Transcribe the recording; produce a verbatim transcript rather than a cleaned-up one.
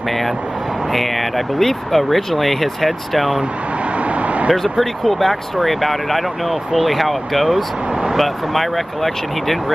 Man. And I believe originally his headstone, there's a pretty cool backstory about it. I don't know fully how it goes, but from my recollection, he didn't really